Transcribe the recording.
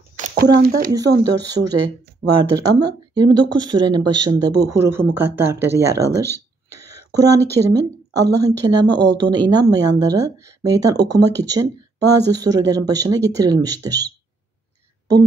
Kur'an'da 114 sure vardır ama 29 surenin başında bu hurufu mukatta harfleri yer alır. Kur'an-ı Kerim'in Allah'ın kelamı olduğuna inanmayanlara meydan okumak için bazı surelerin başına getirilmiştir.